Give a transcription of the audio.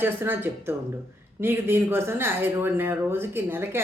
చేస్తున్నావు చెప్తూ ఉండు. నీకు దీనికోసం రోజుకి నెలకి.